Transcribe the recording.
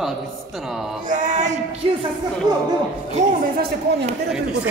ミスったな。うわー、一球さすがプロ。でもコーンを目指してコーンに当てるということ。